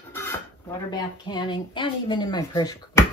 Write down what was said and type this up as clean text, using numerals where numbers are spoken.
Water bath canning, and even in my pressure cooker.